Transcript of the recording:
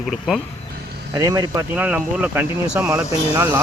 கொடுப்போம். அதே மாதிரி பார்த்தீங்கன்னா நம்ம ஊரில் கண்டினியூஸாக மழை பெஞ்சதுனால.